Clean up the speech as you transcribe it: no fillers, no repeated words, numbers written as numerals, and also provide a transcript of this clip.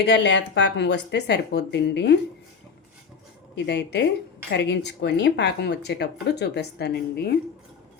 లేత పాకం వస్తే సరిపోద్దండి. ఇదైతే కరిగించుకొని పాకం వచ్చేటప్పుడు చూపిస్తానండి.